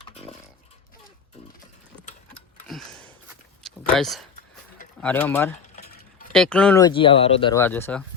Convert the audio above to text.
Guys, અરે અમાર technology વાળો દરવાજો છે.